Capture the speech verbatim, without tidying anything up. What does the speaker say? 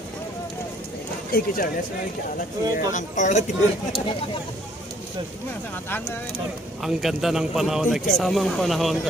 Ang ganda ng panahon, nagkasamang panahon.